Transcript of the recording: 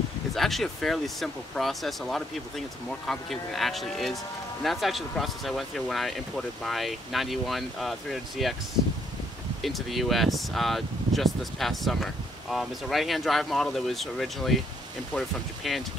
It's actually a fairly simple process. A lot of people think it's more complicated than it actually is. And that's actually the process I went through when I imported my 91 300ZX into the US just this past summer. It's a right-hand drive model that was originally imported from Japan to